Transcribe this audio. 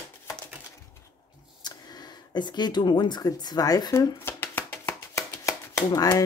Es geht um unsere Zweifel, um